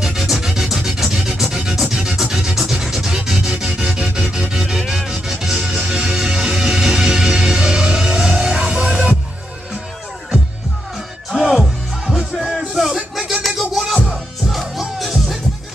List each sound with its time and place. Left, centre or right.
0.0 s music: centre
2.0 s scratch: centre
2.5 s music: centre
3.9 s music: centre
4.6 s music: centre
5.8 s music: centre
11.2 s music: centre